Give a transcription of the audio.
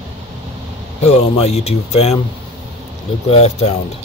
Hello, my YouTube fam. Look what I found.